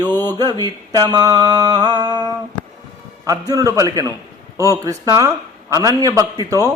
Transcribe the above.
యోగవిత్తమా. అర్జునుడు పలికెను, ఓ కృష్ణ, అనన్య భక్తితో